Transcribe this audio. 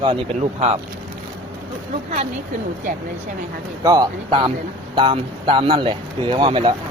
ก็นี่เป็นรูปภาพ รูปภาพนี้คือหนูแจกเลยใช่ไหมคะพี่ ก็ อันนี้ ตาม แจกเลยนะ ตามนั่นเลย คือว่าไปแล้ว